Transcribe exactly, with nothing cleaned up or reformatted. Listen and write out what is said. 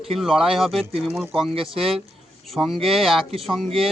কঠিন লড়াই হবে তৃণমূল কংগ্রেসের সঙ্গে, একই সঙ্গে।